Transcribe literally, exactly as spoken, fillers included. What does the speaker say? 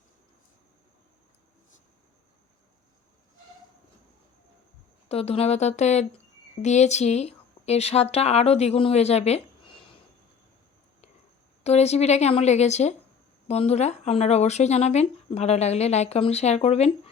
তো ধনেপাতাতে দিয়েছি, এর স্বাদটা আরও দ্বিগুণ হয়ে যাবে। তো রেসিপিটা কেমন লেগেছে বন্ধুরা আপনারা অবশ্যই জানাবেন। ভালো লাগলে like, comment, share করবেন।